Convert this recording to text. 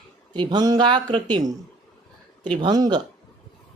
त्रिभंगाकृतीम, त्रिभंग.